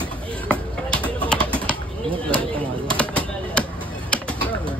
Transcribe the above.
மூக்கில் ரத்தமா அது.